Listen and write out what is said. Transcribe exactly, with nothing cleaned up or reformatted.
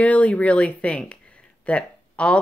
Really, really think that all